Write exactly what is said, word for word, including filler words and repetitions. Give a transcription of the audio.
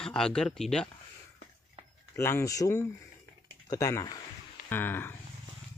Agar tidak langsung ke tanah. Nah.